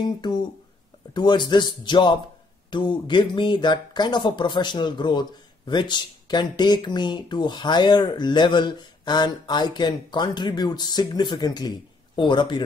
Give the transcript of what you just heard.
Towards this job to give me that kind of a professional growth which can take me to higher level and I can contribute significantly over a period.